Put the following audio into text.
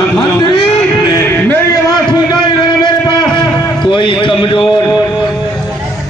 मंत्री, मेरी आवाज सुन जाए मेरे पास। कोई कमजोर।